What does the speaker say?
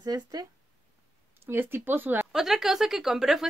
Es este. Y es tipo sudadera. Otra cosa que compré fue